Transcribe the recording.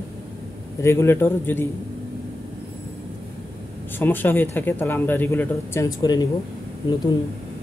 Regulator যদি সমস্যা হয়ে থাকে তাহলে আমরা রেগুলেটর চেঞ্জ করে নিব, নতুন।